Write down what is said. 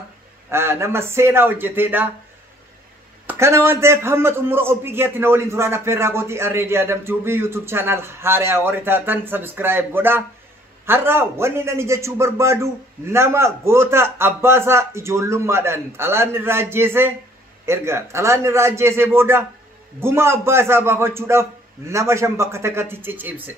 Nama seenaa hojjeteedha. Kana waan ta'eef hamma xumura qophii kiyyaatti na waliin turaan affeerraa kootii. Arreedii Adam Tube YouTube channel haaraa warri taatan subscribe godhaa. Har'a wanni nani jechuu barbaadu nama goota abbaasaa ijoollummaadhaan xalaan irraa ajjeese, erga xalaan irraa ajjeese booda gumaa abbaa isaa baafachuudhaaf nama shan bakka takkatti cicciibse.